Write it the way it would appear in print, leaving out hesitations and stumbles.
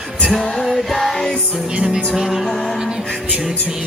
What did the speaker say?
เธอได้เส้นทางที่